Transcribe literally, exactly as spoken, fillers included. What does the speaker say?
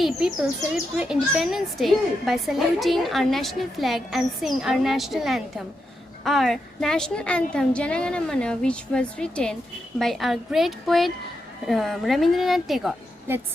We people celebrate Independence Day by saluting our national flag and sing our national anthem. Our national anthem, Jana Gana Mana, which was written by our great poet um, Rabindranath Tagore. Let's